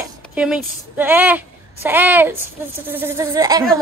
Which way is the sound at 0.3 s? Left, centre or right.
Centre.